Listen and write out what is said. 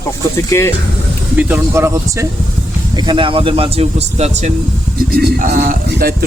পক্ষ থেকে বিতরণ করা হচ্ছে। এখানে আমাদের মাঝে উপস্থিত আছেন দায়িত্ব।